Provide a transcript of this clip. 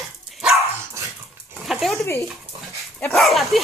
খাটে উঠবি? এ পাগলা, তুই।